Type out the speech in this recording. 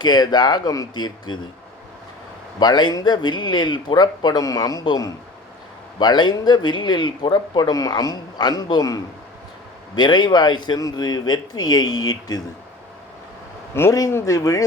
தாகம் தீர்க்குது. வளைந்த வில்லில் புறப்படும் அம்பும், வளைந்த வில்லில் புறப்படும் அன்பும் விரைவாய் சென்று வெற்றியை ஈட்டுது. முறிந்து விழு.